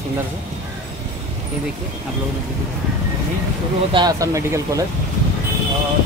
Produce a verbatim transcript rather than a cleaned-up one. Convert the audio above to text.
सुंदर से। ये देखिए आप लोगों ने यहीं से शुरू होता है असम मेडिकल कॉलेज। और।